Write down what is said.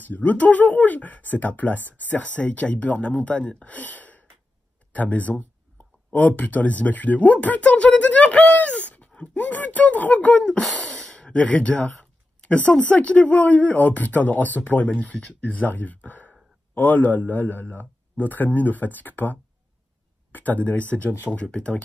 Le donjon rouge, c'est ta place. Cersei, Qyburn, la montagne. Ta maison. Oh putain, les Immaculés. Oh putain, Jon et Daenerys. Oh putain, Drogon. Et Rhaegar. Et Sansa qui les voit arriver. Oh putain, non, oh, ce plan est magnifique. Ils arrivent. Oh là là là là. Notre ennemi ne fatigue pas. Putain, Daenerys et Jon sent que je pète un.